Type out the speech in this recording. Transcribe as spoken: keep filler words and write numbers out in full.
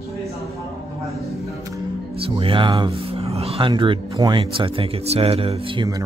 So we have a hundred points, I think it said, of human